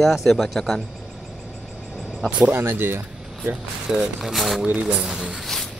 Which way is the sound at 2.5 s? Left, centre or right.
Right.